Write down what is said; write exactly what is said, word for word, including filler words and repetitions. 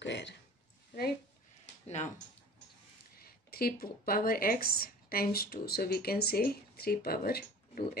Square, right? Now three power x times two, so we can say three power two.